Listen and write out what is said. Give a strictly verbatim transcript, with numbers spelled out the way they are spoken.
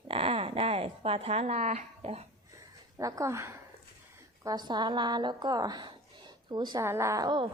ได้ได้กวาดศาลาเดี๋ยว แล้วก็ กวาดศาลาแล้วก็ ถูศาลาโอ้